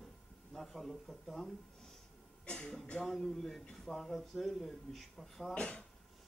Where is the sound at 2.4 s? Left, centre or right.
Left.